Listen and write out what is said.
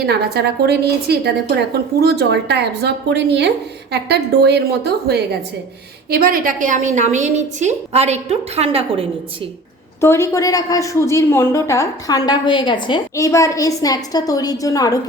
নাড়াচাড়া করে নিয়েছি। এটা দেখুন এখন পুরো জলটা অ্যাবজর্ব করে নিয়ে একটা ডোয়ের মতো হয়ে গেছে। এবার এটাকে আমি নামিয়ে নিচ্ছি আর একটু ঠান্ডা করে নিচ্ছি। তৈরি করে রাখা সুজির মণ্ডটা ঠান্ডা হয়ে গেছে। এবার এই স্ন্যাক্সটা তৈরির জন্য আরও